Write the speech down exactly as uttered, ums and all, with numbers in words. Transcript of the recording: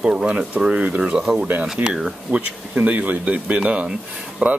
We'll run it through. There's a hole down here, which can easily be done, but I